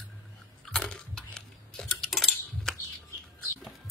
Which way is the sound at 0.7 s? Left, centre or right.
Centre.